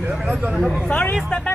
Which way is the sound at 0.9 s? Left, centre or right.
Left.